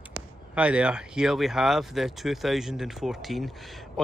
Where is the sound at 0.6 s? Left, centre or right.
Centre.